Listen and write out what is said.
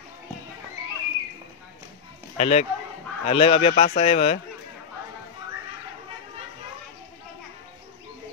ហើយលើកឲ្យវាប៉ាសេមើល។